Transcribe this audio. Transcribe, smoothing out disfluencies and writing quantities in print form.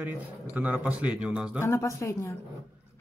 Это, наверное, последняя у нас, да? Она последняя.